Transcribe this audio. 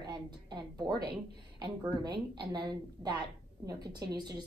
And boarding and grooming, and then that continues to just